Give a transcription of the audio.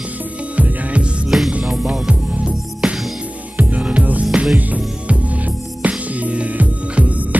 Nigga, I ain't sleep no more. Done enough sleep. Shit, cook.